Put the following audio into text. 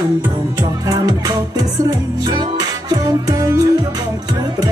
បងចង់ថាមិនខុសទេស្រីព្រមទៅយកបងធ្វើប្តី។